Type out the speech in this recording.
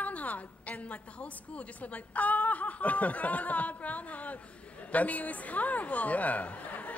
Groundhog. And like the whole school just went like, ah, ha, ha, groundhog, groundhog. I mean, it was horrible. Yeah.